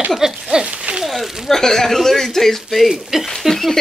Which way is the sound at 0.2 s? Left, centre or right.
Right.